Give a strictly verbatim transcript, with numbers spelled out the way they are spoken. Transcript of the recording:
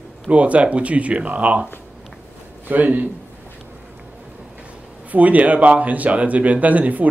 落在不拒绝嘛，哈，所以负一点二八很小在这边，但是你负。